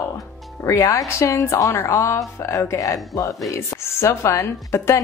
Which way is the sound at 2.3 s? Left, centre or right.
Left.